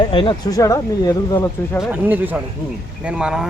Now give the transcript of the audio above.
అయినా చూశాడా మీ ఎదుగుదల చూశాడా? అన్ని చూశాడు. నేను మా నాన్న.